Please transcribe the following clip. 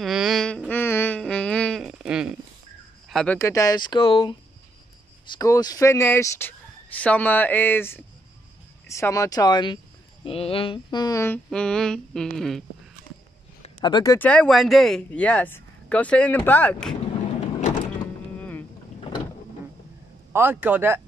Have a good day at school. School's finished. Summer is summertime. Have a good day, Wendy. Yes. Go sit in the back. I got it.